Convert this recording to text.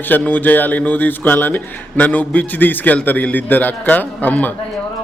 నువ్వు చేయాలి, నువ్వు తీసుకోవాలని నన్ను ఉబ్బిచ్చి తీసుకెళ్తారు వీళ్ళిద్దరు, అక్క అమ్మ. ఎవరో.